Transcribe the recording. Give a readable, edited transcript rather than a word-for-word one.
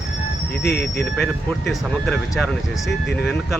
ఇది దీనిపైన పూర్తి సమగ్ర విచారణ చేసి దీని వెనుక.